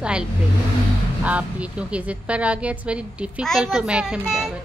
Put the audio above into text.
I bring. आप ये क्योंकि ज़िद पर आ गया, it's very difficult to make him.